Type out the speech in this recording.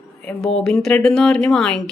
Bobbin thread എന്ന് പറഞ്ഞ് വാങ്ങിക്കും.